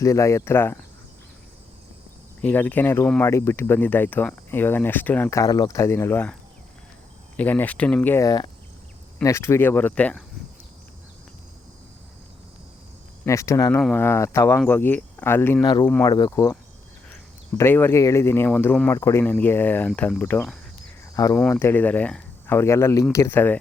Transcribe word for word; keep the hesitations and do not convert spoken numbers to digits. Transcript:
ಇಲ್ಲ ಎತ್ತರ. ಈಗ ಅದಕ್ಕೇ ರೂಮ್ ಮಾಡಿ ಬಿಟ್ಟು ಬಂದಿದ್ದಾಯಿತು. ಇವಾಗ ನೆಕ್ಸ್ಟು ನಾನು ಕಾರಲ್ಲಿ ಹೋಗ್ತಾ ಇದ್ದೀನಲ್ವ, ಈಗ ನೆಕ್ಸ್ಟು ನಿಮಗೆ ನೆಕ್ಸ್ಟ್ ವೀಡಿಯೋ ಬರುತ್ತೆ. ನೆಕ್ಸ್ಟು ನಾನು ತವಾಂಗ್ ಹೋಗಿ ಅಲ್ಲಿನ ರೂಮ್ ಮಾಡಬೇಕು. ಡ್ರೈವರ್ಗೆ ಹೇಳಿದ್ದೀನಿ, ಒಂದು ರೂಮ್ ಮಾಡಿಕೊಡಿ ನನಗೆ ಅಂತ ಅಂದ್ಬಿಟ್ಟು. ಅವ್ರು ಹ್ಞೂ ಅಂತ ಹೇಳಿದ್ದಾರೆ. ಅವ್ರಿಗೆಲ್ಲ ಲಿಂಕ್ ಇರ್ತವೆ.